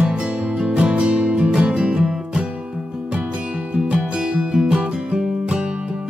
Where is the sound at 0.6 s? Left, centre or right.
Right.